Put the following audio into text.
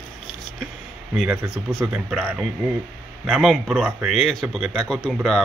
Mira, se supuso temprano. Nada más un pro hace eso porque está acostumbrado.